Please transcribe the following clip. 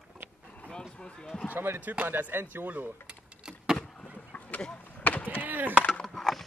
Ja, das weiß ich auch. Schau mal den Typen an, der ist End-YOLO.